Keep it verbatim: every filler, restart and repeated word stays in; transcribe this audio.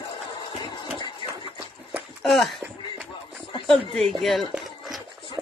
Ah. Oh, dégueule.